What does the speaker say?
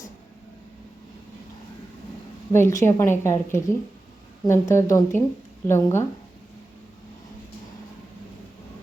वेलची आपण एक ॲड केली, नंतर 2-3 लवंगा.